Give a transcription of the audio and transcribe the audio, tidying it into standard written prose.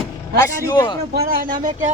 આ શિયો. ફરે અને અમે કે.